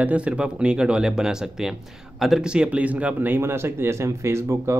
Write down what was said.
जाते हैं, सिर्फ आप उन्हीं का डॉल ऐप बना सकते हैं। अदर किसी एप्लीकेशन का आप नहीं बना सकते। जैसे हम फेसबुक का